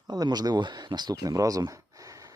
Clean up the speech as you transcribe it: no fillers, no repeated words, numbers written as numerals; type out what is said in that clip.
Але, можливо, наступним разом.